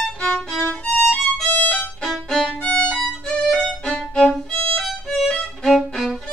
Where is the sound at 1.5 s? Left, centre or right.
Left.